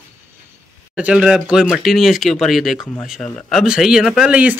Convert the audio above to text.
चल रहा है, अब कोई मट्टी नहीं है इसके ऊपर। ये देखो माशाल्लाह अब सही है ना, पहले इस।